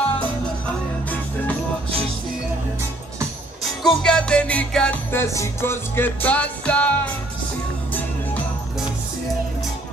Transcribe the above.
Kun käteni kättäsi koskettaa saa.